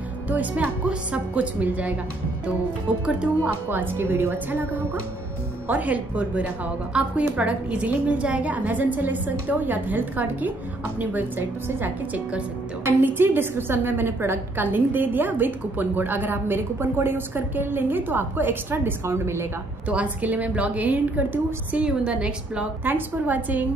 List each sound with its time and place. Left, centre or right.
0.3 s a woman's voice: right
3.7 s a woman's voice: right
5.7 s a woman's voice: right
12.8 s a woman's voice: right
19.9 s a woman's voice: right
22.8 s a woman's voice: right